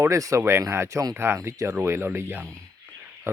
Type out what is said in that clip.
ได้แสวงหาช่องทางที่จะรวยแล้วหรือยัง